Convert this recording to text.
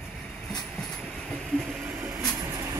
(no speech)